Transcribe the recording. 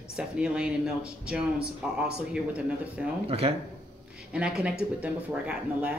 Stephanie Allain and Mel Jones are also here with another film. Okay. And I connected with them before I got in the lab.